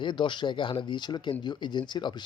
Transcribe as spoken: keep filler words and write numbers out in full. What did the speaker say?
দশ জায়গায় হানা দিয়েছিল কেন্দ্রীয় এজেন্সির অফিস।